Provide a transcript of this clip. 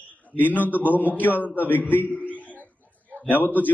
ಇನ್ನೊಂದು ಬಹು ಮುಖ್ಯವಾದಂತಹ ವ್ಯಕ್ತಿ, ಯಾವತ್ತೂ.